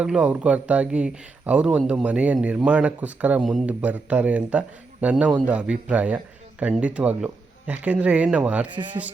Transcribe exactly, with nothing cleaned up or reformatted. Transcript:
ಅವ್ರಿಗೂ ಅರ್ಥ ಆಗಿ ಅವರು ಒಂದು ಮನೆಯ ನಿರ್ಮಾಣಕ್ಕೋಸ್ಕರ ಮುಂದೆ ಬರ್ತಾರೆ ಅಂತ ನನ್ನ ಒಂದು ಅಭಿಪ್ರಾಯ ಖಂಡಿತವಾಗ್ಲೂ. ಯಾಕೆಂದರೆ ನಾವು R C C.